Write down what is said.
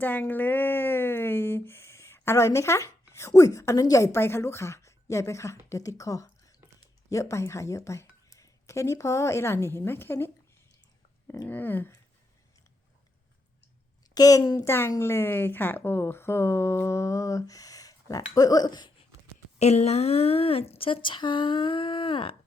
จังเลย อร่อยไหมคะ อุ้ย อันนั้นใหญ่ไปค่ะลูกค่ะ ใหญ่ไปค่ะ เดี๋ยวติดคอ เยอะไปค่ะ เยอะไป แค่นี้พอ เอล่านี่เห็นไหมแค่นี้ เก่งจังเลยค่ะ โอ้โห ละอุ้ยอุ้ย เอลล่า ช้าช้าๆ